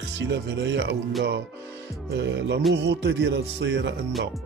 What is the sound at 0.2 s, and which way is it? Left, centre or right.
Speech, right.